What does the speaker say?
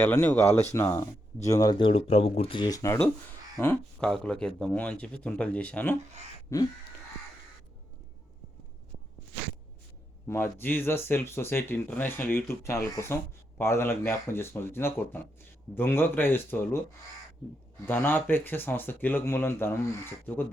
చేయాలని ఒక ఆలోచన జీవంగల దేవుడు ప్రభు గుర్తు చేసినాడు. కాకులకి వేద్దాము అని చెప్పి తుంటలు చేశాను. మా Jesus Help Society International YouTube channel కోసం ప్రార్థనలు జ్ఞాపకం చేసుకోవాల్సిందిగా కోరుతున్నాను. దొంగ క్రైస్తవులు ధనాపేక్ష సంస్థ కీలక మూలం ధనం చెప్తూ.